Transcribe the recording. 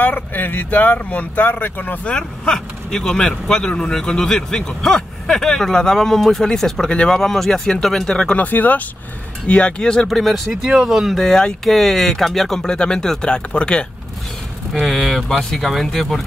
Editar, montar, reconocer, ¡ja! Y comer. 4 en 1 y conducir, 5. Nos la dábamos muy felices porque llevábamos ya 120 reconocidos y aquí es el primer sitio donde hay que cambiar completamente el track. ¿Por qué? Básicamente porque